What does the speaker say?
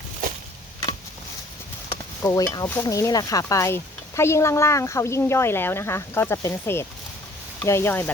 โกยเอาพวกนี้นี่แหละค่ะไป ถ้ายิ่งล่างๆเขายิ่งย่อยแล้วนะคะ ก็จะเป็นเศษ ย่อยๆแบบ